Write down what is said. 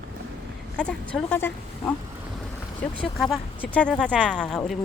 가자, 절로 가자. 어. 슉슉 가봐. 집 찾으러 가자. 우리.